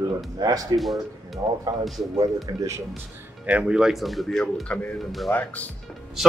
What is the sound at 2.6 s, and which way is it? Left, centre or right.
Speech, right.